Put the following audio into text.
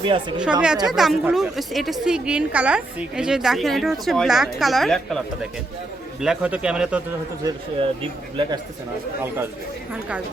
সবই আছে। দামগুলো, এটা sea green colour, এই যে দেখেন, এটা হচ্ছে black colour. Black কালারটা দেখেন, ব্ল্যাক হয়তো ক্যামেরাতে হয়তো ডিপ ব্ল্যাক আসতেছে না, হালকা আসবে। হালকা।